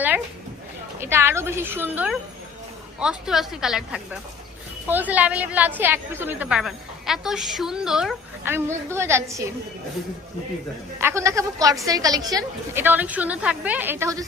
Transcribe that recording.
Colour, এটা আরো বেশি সুন্দর, অস্থির অস্থির কালার থাকবে। হোলসেল অ্যাভেলেবল আছে, এক পিসও নিতে পারবেন। এত সুন্দর, আমি মুগ্ধ হয়ে যাচ্ছি। এখন দেখাবো কটসের কালেকশন। এটা অনেক সুন্দর থাকবে। এটা হচ্ছে।